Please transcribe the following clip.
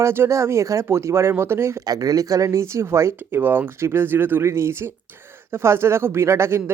করার জন্য আমি এখানে প্রতিবারের মতনই অ্যাক্রিলিক কালার নিয়েছি হোয়াইট এবং 000 তুলে নিয়েছি। তো ফার্স্টে দেখো বিনাটা কিন্তু।